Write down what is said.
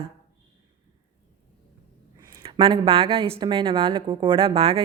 మనకు బాగా ఇష్టమైన వాళ్ళకు కూడా బాగా.